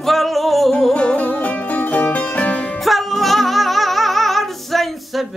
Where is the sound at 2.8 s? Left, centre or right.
Centre.